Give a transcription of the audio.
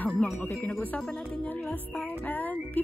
Lamang. Okay, pinag-usapan natin yan last time. And